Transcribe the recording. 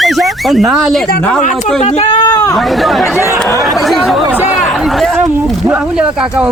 પૈસા. પણ ના લે, ના હોય તો એની પૈસા, પૈસા. હું લેવા કાકા?